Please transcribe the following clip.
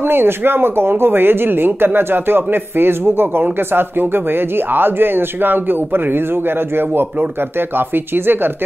अपने Instagram account को भैया जी लिंक करना चाहते हो अपने फेसबुक अकाउंट के साथ, क्योंकि भैया जी आप जो है इंस्टाग्राम के ऊपर रील्स वगैरह जो है वो अपलोड करते हैं, काफी चीजें करते हैं।